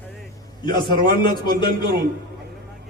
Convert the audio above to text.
या सर्वांनाच वंदन करून.